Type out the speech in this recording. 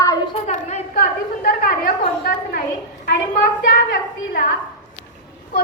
आयुष्य जगणं इतकं अतिसुंदर कार्य कोणतंच नाही. आणि मग त्या व्यक्तीला.